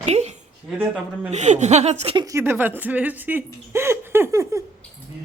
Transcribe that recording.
খেয়ে দিয়ে তারপরে মেন। আজকে খিদে পাচ্ছে বেশি।